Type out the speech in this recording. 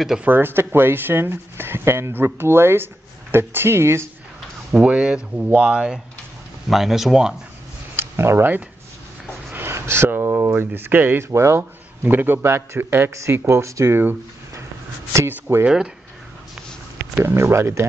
The first equation and replace the t's with y minus 1. All right? So in this case, well, I'm going to go back to x equals to t squared. Let me write it down.